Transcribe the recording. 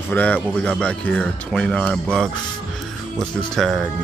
For that, what we got back here, 29 bucks. What's this tag?